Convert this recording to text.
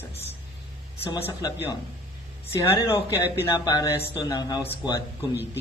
So masaklap yon. Si Harry Roque ay pinapaaresto ng House Quad Committee.